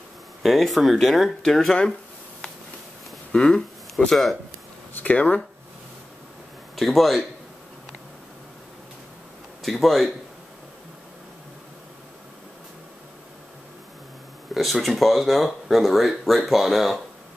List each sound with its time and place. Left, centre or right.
0.4 s speech: centre
3.3 s speech: centre
4.9 s speech: centre
6.7 s speech: centre
9.6 s speech: centre
14.5 s speech: centre